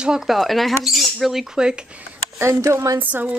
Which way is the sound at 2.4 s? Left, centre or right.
Right.